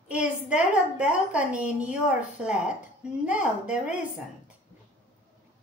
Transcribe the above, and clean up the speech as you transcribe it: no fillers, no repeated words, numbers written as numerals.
Is there a balcony in your flat? No, there isn't.